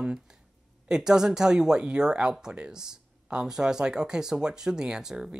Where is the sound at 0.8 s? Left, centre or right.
Centre.